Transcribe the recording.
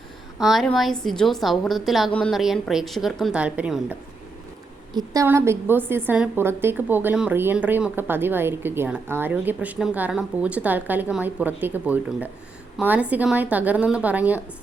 ആരുമായി സിജോ സൗഹൃദത്തിലാകുമെന്നറിയാൻ പ്രേക്ഷകർക്കും താൽപര്യമുണ്ട്. ഇത്തവണ ബിഗ് ബോസ് സീസണിൽ പുറത്തേക്ക് പോകലും റീ എൻട്രിയുമൊക്കെ പതിവായിരിക്കുകയാണ്. ആരോഗ്യപ്രശ്നം കാരണം പൂജ താൽക്കാലികമായി പുറത്തേക്ക് പോയിട്ടുണ്ട്. മാനസികമായി തകർന്നെന്ന് പറഞ്ഞ്.